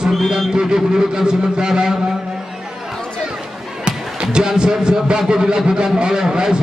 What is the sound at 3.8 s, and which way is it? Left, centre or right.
A man's voice, right.